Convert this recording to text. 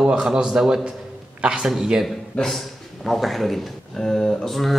هو خلاص دوت أحسن اجابه. بس موقع حلو جدا. أظن.